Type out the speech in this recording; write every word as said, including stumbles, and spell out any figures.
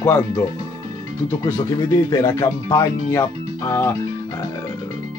Quando tutto questo che vedete era campagna a, a,